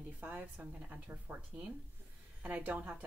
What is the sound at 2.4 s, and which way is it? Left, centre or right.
Speech, right.